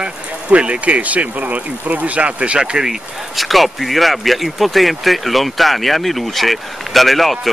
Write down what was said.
Quelle che sembrano improvvisate jacquerie, scoppi di rabbia impotente, lontani anni luce dalle lotte.